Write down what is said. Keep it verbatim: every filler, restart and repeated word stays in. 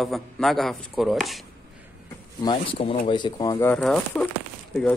Na garrafa de corote. Mas, como não vai ser com a garrafa, pegar.